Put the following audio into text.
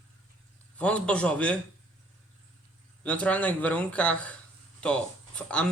Wąs zbożowy w naturalnych warunkach to w